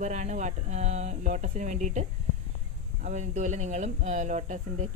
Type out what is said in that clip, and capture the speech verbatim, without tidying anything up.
ആണ് വാട്ടർ ലോട്ടസിന് വേണ്ടിയിട്ട്. അപ്പോൾ ഇതുപോലെ നിങ്ങളും ലോട്ടസിന്റെ.